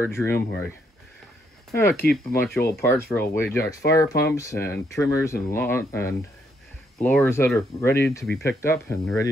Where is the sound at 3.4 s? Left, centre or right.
Centre.